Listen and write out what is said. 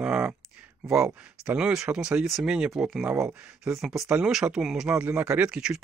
На вал. Стальной шатун садится менее плотно на вал. Соответственно, под стальной шатун нужна длина каретки чуть